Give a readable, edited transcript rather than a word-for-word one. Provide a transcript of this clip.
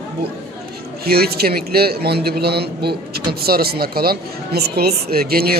Bu hyoid kemikle mandibulanın bu çıkıntısı arasında kalan musculus genio.